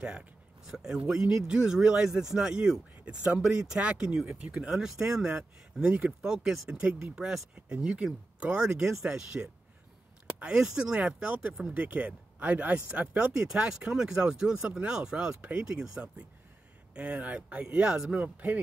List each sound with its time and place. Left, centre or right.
0.0 s speech: right
6.2 s speech: centre
16.9 s speech: right